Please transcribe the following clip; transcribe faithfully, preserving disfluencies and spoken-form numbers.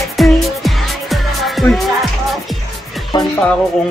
Uy! Pan pa ako kung